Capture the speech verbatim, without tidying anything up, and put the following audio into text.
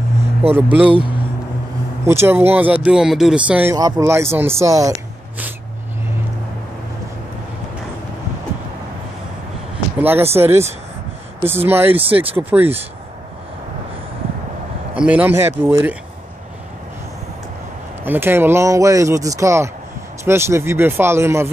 Or the blue. Whichever ones I do, I'm gonna do the same opera lights on the side. But like I said, this, this is my eighty-six Caprice. I mean, I'm happy with it. And I came a long ways with this car, especially if you've been following my